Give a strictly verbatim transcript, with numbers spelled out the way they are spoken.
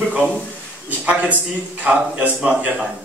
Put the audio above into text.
Bekommen. Ich packe jetzt die Karten erstmal hier rein.